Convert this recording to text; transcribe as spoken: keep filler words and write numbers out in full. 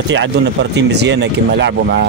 عدونا partie مزيانه كما لعبوا مع.